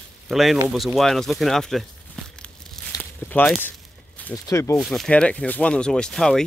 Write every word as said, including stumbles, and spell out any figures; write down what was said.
The landlord was away and I was looking after the place. There's two bulls in the paddock, and there was one that was always toey.